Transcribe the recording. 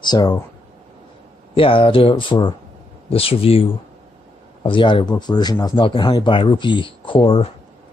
So, yeah, that'll do it for this review of the audiobook version of Milk and Honey by Rupi Kaur.